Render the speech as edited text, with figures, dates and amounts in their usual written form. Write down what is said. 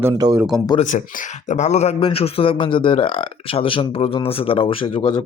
আবেদনটা ওইরকম পড়েছে। তা ভালো থাকবেন, সুস্থ থাকবেন। যাদের সাজেশন প্রয়োজন আছে তারা অবশ্যই যোগাযোগ।